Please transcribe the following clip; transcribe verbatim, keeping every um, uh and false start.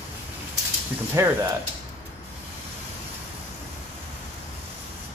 To compare that.